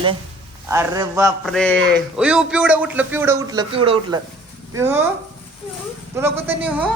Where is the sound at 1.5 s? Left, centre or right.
Centre.